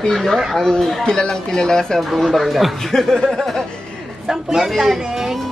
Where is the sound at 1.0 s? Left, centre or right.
Left.